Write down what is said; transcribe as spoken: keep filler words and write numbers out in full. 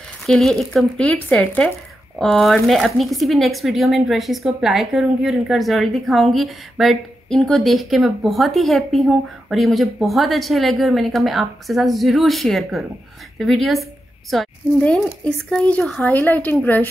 के लिए एक कंप्लीट सेट है और मैं अपनी किसी भी नेक्स्ट वीडियो में इन ब्रशेस को अप्लाई करूँगी और इनका रिजल्ट दिखाऊंगी। बट इनको देख के मैं बहुत ही हैप्पी हूँ और ये मुझे बहुत अच्छे लगे और मैंने कहा मैं आपके साथ ज़रूर शेयर करूँ। तो videos sorry then इसका ये जो हाईलाइटिंग ब्रश।